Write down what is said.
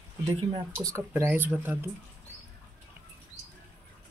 तो देखिए मैं आपको इसका प्राइस बता दूँ।